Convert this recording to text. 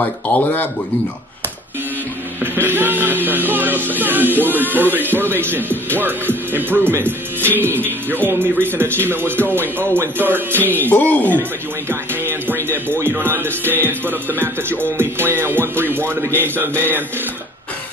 Like all of that, but you know. What else I got? Motivation, work, improvement, team. Your only recent achievement was going 0-13. Ooh. Looks like you ain't got hands, brain dead boy, you don't understand. Split up the map that you only plan. 1-3-1 to the game's done, man.